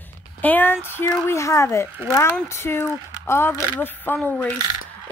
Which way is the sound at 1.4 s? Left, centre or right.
Left.